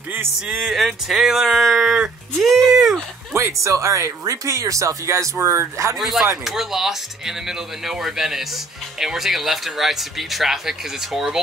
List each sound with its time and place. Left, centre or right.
0.5 s speech: centre
3.3 s speech: right
5.9 s speech: centre